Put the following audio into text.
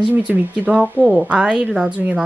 관심이 좀 있기도 하고 아이를 나중에